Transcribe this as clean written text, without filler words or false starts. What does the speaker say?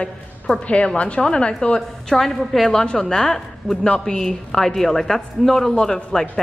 prepare lunch on, and I thought trying to prepare lunch on that would not be ideal. That's not a lot of